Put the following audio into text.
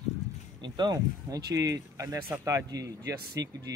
Então, a gente, nessa tarde, dia 5 de